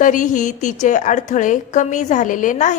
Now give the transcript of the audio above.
तरीही तिचे अडथळे कमी झालेले नाही.